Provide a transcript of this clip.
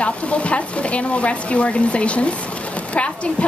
Adoptable pets with animal rescue organizations, crafting